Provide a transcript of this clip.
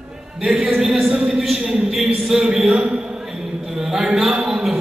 There has been a substitution in Team Serbia, and right now on the